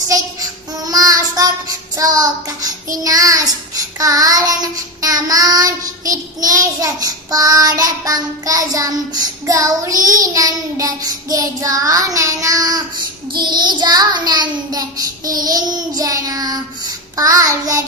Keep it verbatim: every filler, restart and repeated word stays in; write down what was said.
உமாஷோக விநாச காரண நமான் விக்னேஸ்வர் பாட பங்கஜம் கௌரி நந்தன் கஜானனா கிரிஜானந்தன் நிரஞ்சனா பார்வதி.